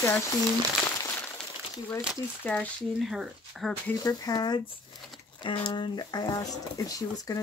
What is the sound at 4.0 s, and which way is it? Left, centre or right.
Speech, left.